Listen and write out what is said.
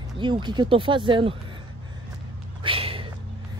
E o que que eu tô fazendo.